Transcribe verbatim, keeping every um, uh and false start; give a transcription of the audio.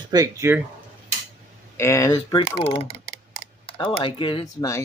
Picture, and it's pretty cool. I like it. It's nice.